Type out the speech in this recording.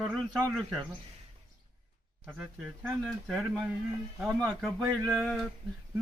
करून चालू केलं. आता त्याच्यानंतर मग आम्हा बैल.